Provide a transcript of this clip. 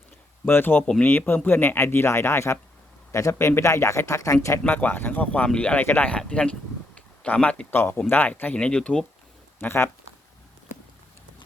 เบอร์โทรผมนี้เพิ่มเพื่อนใน ID Line ได้ครับ แต่ถ้าเป็นไปได้อยากให้ทักทางแชทมากกว่าทางข้อความหรืออะไรก็ได้ฮะที่ท่าน สามารถติดต่อผมได้ ถ้าเห็นใน YouTube นะครับ